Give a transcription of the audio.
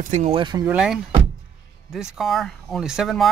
Drifting away from your lane. This car, only 7 miles.